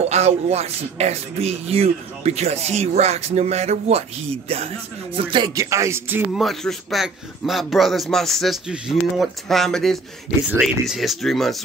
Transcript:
Out and watch some SVU because he rocks no matter what he does. So thank you, Ice-T. Much respect. My brothers, my sisters, you know what time it is. It's Ladies History Month.